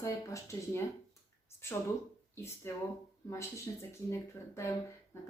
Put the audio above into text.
Całej płaszczyźnie, z przodu i z tyłu ma śliczne cekiny, które dają naprawdę.